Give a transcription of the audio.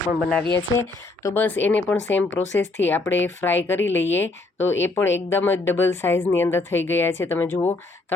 પણ બનાવ્યા છે. તો બસ એને પણ સેમ પ્રોસેસથી આપણે ફ્રાય કરી લઈએ. તો એ પણ એકદમ જ ડબલ સાઇઝની અંદર થઈ ગયા છે, તમે જુઓ.